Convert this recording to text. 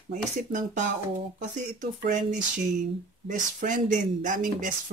Maisip ng tao, kasi ito friend ni Shane, best friend din, daming best.